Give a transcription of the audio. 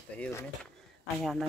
Tejidos, mira. Allá andan.